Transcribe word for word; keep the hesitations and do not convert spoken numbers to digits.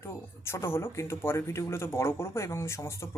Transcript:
একটু ছোট হলো, কিন্তু পরের ভিডিওগুলো তো বড় করবো এবং সমস্ত।